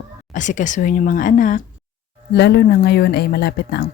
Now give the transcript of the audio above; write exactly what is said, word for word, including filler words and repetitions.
Asikasuhin yung mga anak. Lalo na ngayon ay malapit na ang